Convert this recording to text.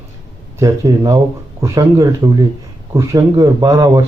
त्याचे नाव कृशांगर ठेवले. कृशांगर 12 वर्ष.